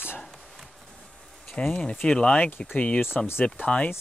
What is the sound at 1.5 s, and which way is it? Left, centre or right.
Speech, left.